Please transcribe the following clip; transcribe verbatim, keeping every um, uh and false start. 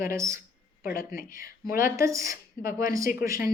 गरज पडत नाही. मुळातच भगवान श्रीकृष्णांनी.